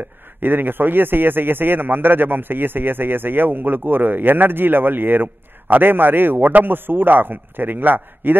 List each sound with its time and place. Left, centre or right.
0.4 s a man's voice: right